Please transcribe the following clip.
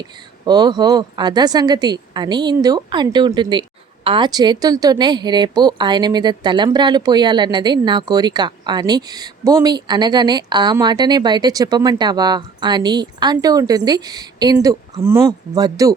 ఓహో అదా సంగతి అని ఇందు అంటూ ఉంటుంది. ఆ చేతులతోనే రేపు ఆయన మీద తలంబ్రాలు పోయాలన్నది నా కోరిక అని భూమి అనగానే ఆ మాటనే బయట చెప్పమంటావా అని అంటూ ఉంటుంది ఇందు. అమ్మో వద్దు.